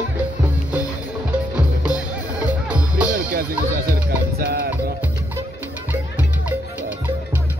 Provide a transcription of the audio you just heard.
Lo primero que hacen es hacer cansar, ¿no?